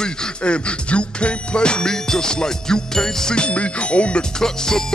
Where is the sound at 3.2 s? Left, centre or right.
Left.